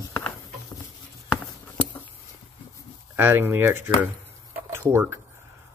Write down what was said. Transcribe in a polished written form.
Adding the extra torque.